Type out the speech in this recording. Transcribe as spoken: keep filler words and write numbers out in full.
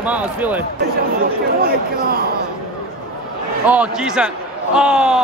Matters really. Oh, geez it. Oh.